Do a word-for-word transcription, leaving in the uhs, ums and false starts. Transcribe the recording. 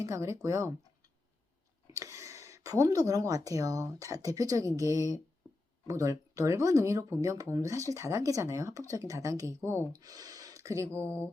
생각을 했고요. 보험도 그런 것 같아요. 다 대표적인 게 뭐 넓, 넓은 의미로 보면 보험도 사실 다단계잖아요. 합법적인 다단계이고, 그리고.